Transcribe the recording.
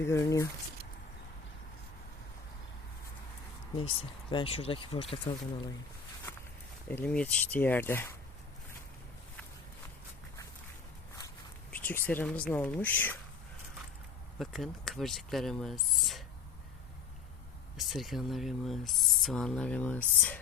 Görünüyor. Neyse, ben şuradaki portakaldan alayım. Elim yetiştiği yerde. Küçük seramız ne olmuş? Bakın kıvırcıklarımız, ısırganlarımız, soğanlarımız.